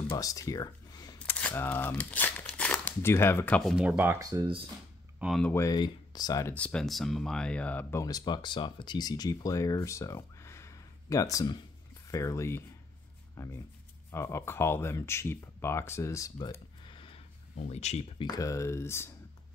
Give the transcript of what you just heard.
Bust here. Do have a couple more boxes on the way. Decided to spend some of my bonus bucks off a TCGplayer, so got some fairly, I mean, I'll call them cheap boxes, but only cheap because